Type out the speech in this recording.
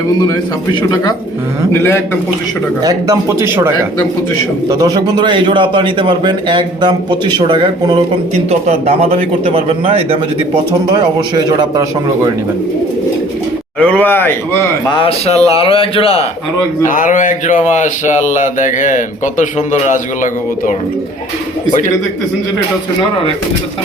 বন্ধু নাই 2600 টাকা, নিলে একদম 2500 টাকা। একদম 2500 টাকা। একদম 2500। তো দর্শক বন্ধুরা, এই জোড়া আপনারা নিতে পারবেন একদম 2500 টাকা। কোনো রকম কিন্তু আপনারা দামাদামি করতে পারবেন না। এই দামে যদি পছন্দ হয় অবশ্যই এই জোড়া আপনারা সংগ্রহ করে নেবেন। রুল ভাই, ভাই। মাশাআল্লাহ, আরো এক জোড়া, আরো এক জোড়া। আরো এক জোড়া, মাশাআল্লাহ। দেখেন কত সুন্দর রাসগোল্লা কবুতর। স্ক্রিনে দেখতেছেন যেটা, এটা হচ্ছে নর, আর এখন যেটা।